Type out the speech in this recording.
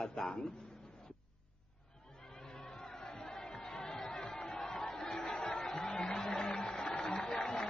တၢင်ႇ။